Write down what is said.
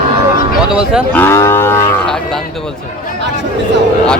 কত বলছেন? 60 ভাঙতে বলছে।